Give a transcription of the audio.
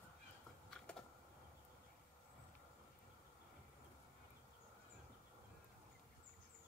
(no speech)